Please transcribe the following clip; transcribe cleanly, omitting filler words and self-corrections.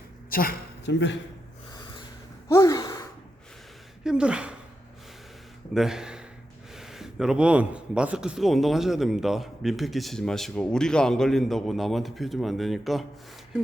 자, 준비. 아휴, 힘들어. 네. 여러분, 마스크 쓰고 운동하셔야 됩니다. 민폐 끼치지 마시고, 우리가 안 걸린다고 남한테 피해주면 안 되니까.